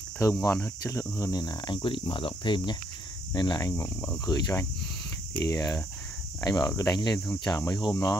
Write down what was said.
Thơm ngon hơn, chất lượng hơn nên là anh quyết định mở rộng thêm nhé. Nên là anh gửi cho anh. Thì anh bảo cứ đánh lên xong chờ mấy hôm nó.